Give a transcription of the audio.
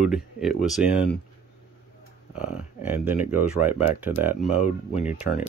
It was in, and then it goes right back to that mode when you turn it.